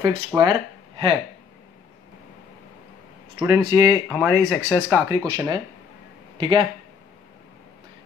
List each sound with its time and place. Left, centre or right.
0.0 s speech: centre
3.3 s speech: centre